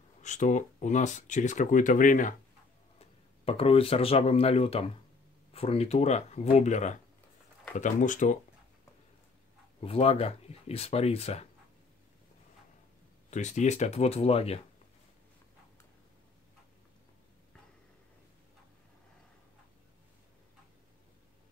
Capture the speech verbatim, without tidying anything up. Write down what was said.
Что у нас через какое-то время покроется ржавым налетом фурнитура воблера, потому что влага испарится. То есть есть отвод влаги.